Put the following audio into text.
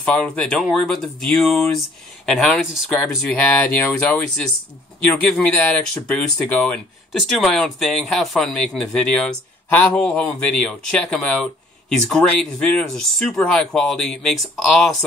Fun with it. Don't worry about the views and how many subscribers you had. You know, he's always just, you know, giving me that extra boost to go and just do my own thing, have fun making the videos. Hathole Home Video, check him out. He's great. His videos are super high quality. Makes awesome.